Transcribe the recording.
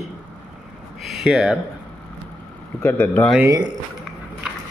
Here, look at the drawing.